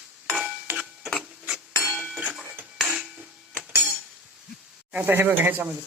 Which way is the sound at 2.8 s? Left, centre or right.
Centre.